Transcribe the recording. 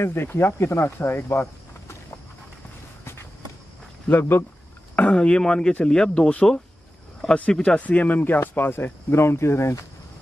देखिए आप कितना अच्छा है। एक बार लगभग ये मान के चलिए आप 280-85 mm के आसपास है ग्राउंड क्लियरेंस।